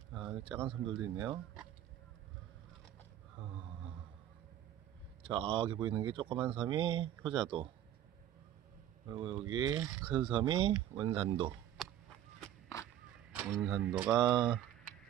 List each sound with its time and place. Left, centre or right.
0.1 s speech: centre
5.2 s speech: centre
9.3 s speech: centre
12.4 s a sound: centre
12.8 s speech: centre